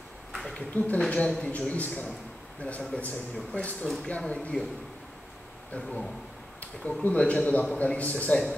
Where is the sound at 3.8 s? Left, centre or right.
Centre.